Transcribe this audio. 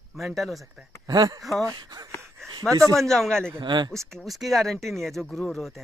Mental हो सकता है। हाँ, मैं तो बन जाऊंगा, लेकिन उसकी गारंटी नहीं है जो गुरु होते हैं।